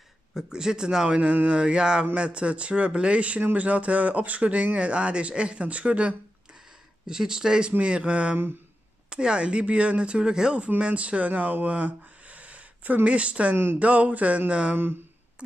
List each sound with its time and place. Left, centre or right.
0.3 s speech: centre
1.0 s speech: right
1.6 s speech: centre
7.1 s speech: centre